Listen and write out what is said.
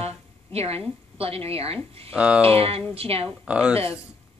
Urine, blood in her urine. Oh. And, you know, the